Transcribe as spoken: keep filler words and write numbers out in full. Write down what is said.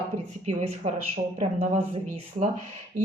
Прицепилась хорошо, прям навозвисла. И